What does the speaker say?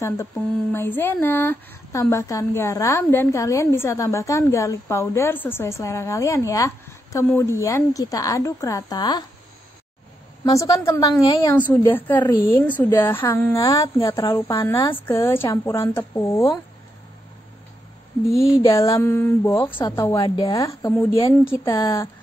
Tepung maizena, tambahkan garam, dan kalian bisa tambahkan garlic powder sesuai selera kalian ya. Kemudian kita aduk rata. Masukkan kentangnya yang sudah kering, sudah hangat, nggak terlalu panas ke campuran tepung di dalam box atau wadah. Kemudian kita